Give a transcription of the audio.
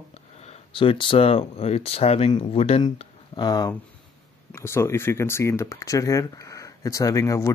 So it's having wooden, so if you can see in the picture here, it's having a